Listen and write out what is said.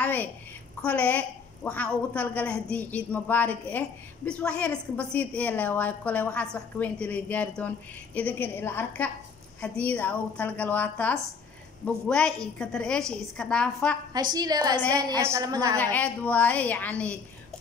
Kole waxaan ugu talagalay haddii ciid mubaarig ah bis wax yar iska basiid ee le waayo. Kole waxaas wax kaweyn inta laga gaari doono idinkan ila arka. Hadiyada aan ugu talagal waa taas. Bogwaa iyo katar eeshi iska dhaafa. Hashiile waa Kole isbaaniya kala magacaabay. Magaceed waaye yacni.